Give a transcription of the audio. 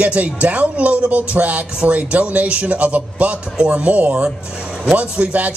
Get a downloadable track for a donation of $1 or more. Once we've actually